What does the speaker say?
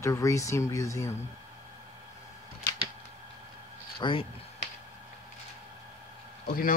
The Racing Museum. Right? Okay, now.